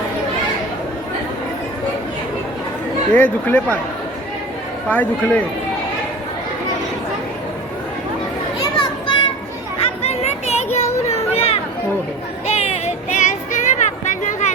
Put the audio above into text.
हे दुखले पाय, पाय दुखले. ए पप्पा, आपण ना ते घेऊन येऊया. हो. ते ते असतं ना बाप्पांना.